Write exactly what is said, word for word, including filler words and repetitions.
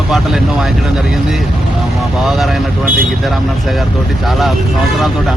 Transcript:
పాటలు ఎన్నో వాయించడం జరిగింది. మా- మా బావగారు అయినటువంటి గిద్దె రామ నరసయ్య గారితో చాలా సంవత్సరాలతో.